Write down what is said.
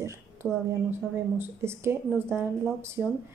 Todavía no sabemos. Es que nos dan la opción.